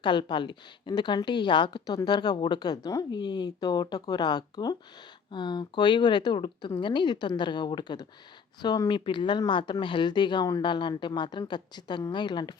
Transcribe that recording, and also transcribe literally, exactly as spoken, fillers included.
కలపాలి. ఎందుకంటే ఈ ఆకు తొందరగా ఉడకదు. ఈ తోటకూర ఆకు కోయిగూర అయితే ఉడుకుతుంది కానీ ఇది తొందరగా ఉడకదు. సో మీ పిల్లలు మాత్రం హెల్తీగా ఉండాలంటే మాత్రం ఖచ్చితంగా ఇలాంటి.